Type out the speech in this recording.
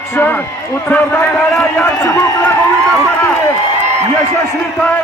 जोरदार टाळ्या या चिमुकल्या गोविंदासाठी. यशस्वी.